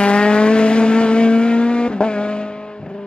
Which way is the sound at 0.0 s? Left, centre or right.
Left.